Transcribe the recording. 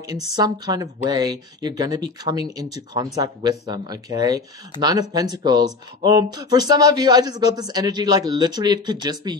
In some kind of way, you're going to be coming into contact with them, okay? Nine of Pentacles. For some of you, I just got this energy, like literally it could just be